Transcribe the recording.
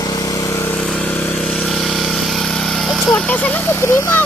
छोटे से ना कितनी।